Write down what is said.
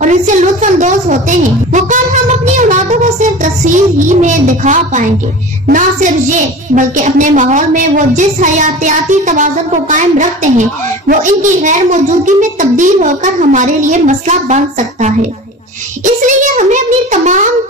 और इनसे लुत्फ़ अंदोज़ होते हैं, वो कल हम अपनी औलादों को सिर्फ तस्वीर ही में दिखा पाएंगे। ना सिर्फ ये, बल्कि अपने माहौल में वो जिस हयातियाती तवाज़ुन को कायम रखते हैं, वो इनकी गैर मौजूदगी में तब्दील होकर हमारे लिए मसला बन सकता है। इसलिए हमें अपनी तमाम।